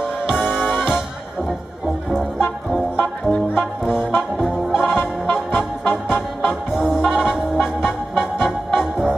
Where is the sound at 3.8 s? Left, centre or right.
Centre.